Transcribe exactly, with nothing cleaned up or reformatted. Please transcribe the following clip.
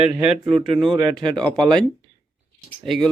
Red head lutino, red head opaline, এগুলো।